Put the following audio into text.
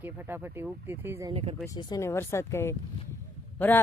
કે ફટાફટી ઉગતી થઈ જાય, નકર પછી છે ને વરસાદ કઈ ભરા.